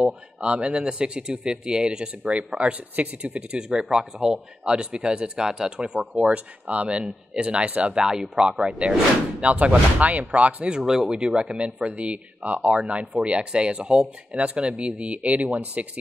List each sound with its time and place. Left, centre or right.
0.0 s speech: right
5.8 s speech: right